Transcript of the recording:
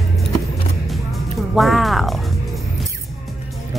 Wow.